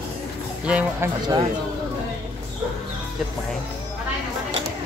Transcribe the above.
Giang ăn Sorry. Chết mẹ.